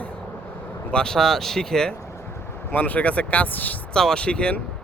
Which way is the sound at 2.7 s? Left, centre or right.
Left.